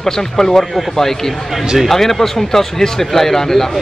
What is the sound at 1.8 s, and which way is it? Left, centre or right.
Speech, centre.